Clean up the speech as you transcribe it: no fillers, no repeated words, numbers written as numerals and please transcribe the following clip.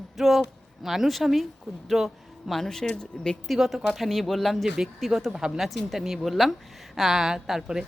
ক্ষুদ্র মানুষ আমি, ক্ষুদ্র মানুষের ব্যক্তিগত কথা নিয়ে বললাম, যে ব্যক্তিগত ভাবনা চিন্তা নিয়ে বললাম। তারপরে।